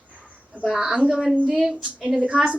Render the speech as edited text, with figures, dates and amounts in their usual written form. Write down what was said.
அப்போ அங்கே வந்து எனது காசு.